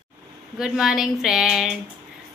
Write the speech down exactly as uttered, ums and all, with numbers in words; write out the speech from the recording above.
Good morning friend.